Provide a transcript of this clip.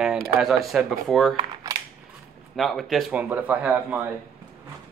And as I said before, not with this one, but if I have my